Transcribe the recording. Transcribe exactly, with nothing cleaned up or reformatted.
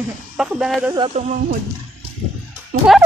Pakda na ta sa atong manghod. Mukha.